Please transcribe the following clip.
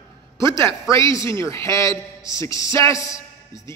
Put that phrase in your head. Success is the